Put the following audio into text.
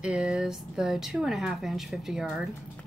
Is the 2.5 inch 50 yard.